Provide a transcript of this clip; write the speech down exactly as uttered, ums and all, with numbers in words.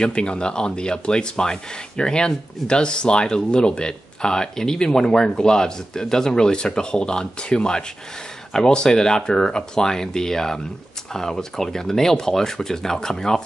Jimping on the on the uh, blade spine, your hand does slide a little bit. Uh, and even when wearing gloves, it doesn't really start to hold on too much. I will say that after applying the, um, uh, what's it called again, the nail polish, which is now coming off.